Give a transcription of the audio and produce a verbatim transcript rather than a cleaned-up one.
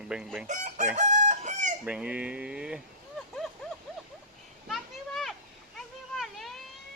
เบ่งเบ่งเบ่ง เบ่งอี รักพี่วาดรักพี่วาดเลย